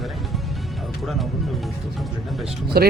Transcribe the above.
ಅವ್ರು ಕೂಡ ನಾವು ಬಂದು ಇವತ್ತು ಕಂಪ್ಲೇಂಟನ್ನು ರಿಜಿಸ್ಟರ್. ಸರ್.